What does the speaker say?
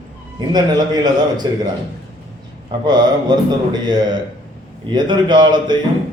இந்த நிலைமையில தான் வச்சிருக்கிறாங்க. அப்போ ஒருத்தருடைய எதிர்காலத்தையும்.